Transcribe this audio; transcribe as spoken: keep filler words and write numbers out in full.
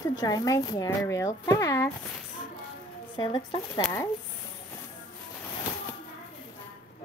To dry my hair real fast. So it looks like this.